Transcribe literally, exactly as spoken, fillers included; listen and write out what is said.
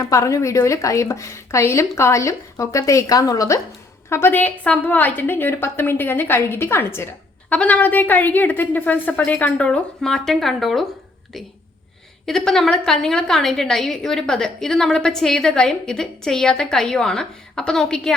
പറഞ്ഞു വീഡിയോയിൽ കൈ കയ്യിലും കാലിലും ഒക്കെ തേക്കാന്നുള്ളത്. അപ്പോൾ അതേ സംഭവം ആയിട്ടുണ്ട്. ഇനി ഒരു പത്ത് മിനിറ്റ് കഴിഞ്ഞ് കഴുകിയിട്ട് കാണിച്ചു തരാം. അപ്പോൾ നമ്മളതേ കഴുകി എടുത്തിട്ടുണ്ട് ഫ്രണ്ട്സ്. അപ്പോൾ അതേ കണ്ടോളൂ, മാറ്റം കണ്ടോളൂ. ദേ ഇതിപ്പോൾ നമ്മൾ നിങ്ങൾ കാണിയിട്ടുണ്ടായി ഈ ഒരു പത് ഇത് നമ്മളിപ്പോൾ ചെയ്ത കൈയും ഇത് ചെയ്യാത്ത കൈയുമാണ്. അപ്പോൾ നോക്കിക്കേ.